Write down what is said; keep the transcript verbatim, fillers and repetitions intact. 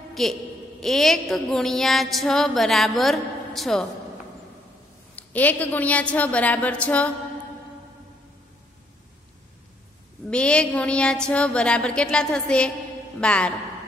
કે એક ગુણ્યા છ બરાબર છ, એક ગુણ્યા છ બરાબર છ, બે ગુણ્યા છ બરાબર કેટલા થશે? બાર.